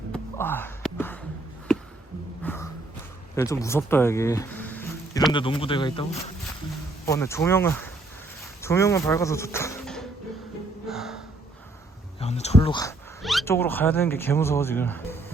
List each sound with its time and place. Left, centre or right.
0.1 s music: centre
2.4 s gasp: centre
3.3 s speech: centre
10.8 s music: centre
12.2 s a sound: left
13.2 s speech: centre